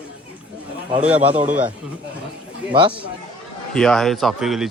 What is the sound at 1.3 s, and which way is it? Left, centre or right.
Speech, right.